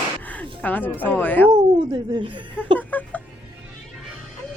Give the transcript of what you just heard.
강아지 무서워해요? 오, 네네.